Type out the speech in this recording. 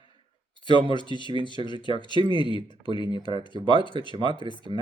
в цьому житті чи в інших життях, чи мій рід по лінії предків, батька чи матері, з ким.